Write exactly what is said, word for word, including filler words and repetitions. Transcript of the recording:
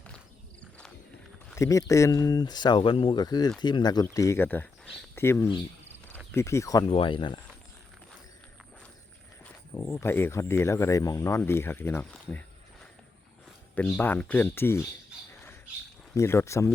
ที่มีตื่นเช้ากันหมู่ก็คือทีมนักดนตรีกับทีม พี่ๆคอนวอยนั่นแหละ โอ้พระเอกฮอตดีแล้วก็ได้หมองนอนดีครับพี่น้องนี่ เป็นบ้านเคลื่อนที่ มีรถซ้ำ